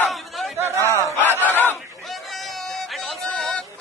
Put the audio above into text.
And also.